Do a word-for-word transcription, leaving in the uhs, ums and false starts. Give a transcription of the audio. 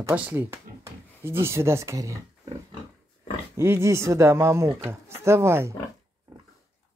Пошли. Иди сюда скорее. Иди сюда, мамука. Вставай.